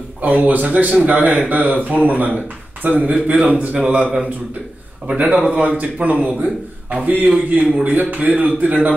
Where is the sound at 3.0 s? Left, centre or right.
Right.